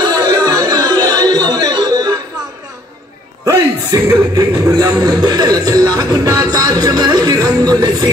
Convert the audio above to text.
Single కింగులం తెల్ల తెల్లగున్న తాజ్ మహల్ కి రంగులేసి.